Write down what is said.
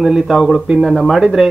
ತಾವುಗಳು ಪಿನ್ನನ್ನು ಮಾಡಿದರೆ.